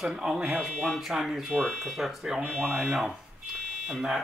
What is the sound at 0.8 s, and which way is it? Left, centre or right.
Speech, centre.